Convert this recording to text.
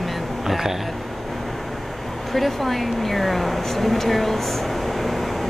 Okay. Prettifying your study materials.